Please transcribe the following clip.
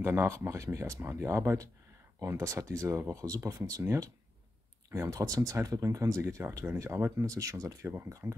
Und danach mache ich mich erstmal an die Arbeit. Und das hat diese Woche super funktioniert. Wir haben trotzdem Zeit verbringen können. Sie geht ja aktuell nicht arbeiten, es ist schon seit 4 Wochen krank.